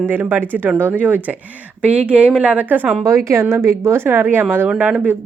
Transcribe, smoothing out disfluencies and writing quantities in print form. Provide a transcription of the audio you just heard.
എന്തെങ്കിലും പഠിച്ചിട്ടുണ്ടോ എന്ന് ചോദിച്ചത്. അപ്പോൾ ഈ ഗെയിമിൽ അതൊക്കെ സംഭവിക്കുമെന്ന് ബിഗ് ബോസിനറിയാം. അതുകൊണ്ടാണ് ബിഗ്